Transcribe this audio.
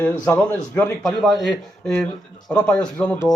Zalony zbiornik paliwa, ropa jest z bidonu do